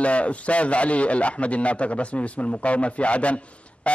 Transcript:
الأستاذ علي الأحمدي الناطق الرسمي باسم المقاومة في عدن.